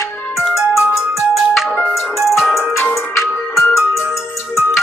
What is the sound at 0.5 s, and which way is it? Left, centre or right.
Ringtone, centre.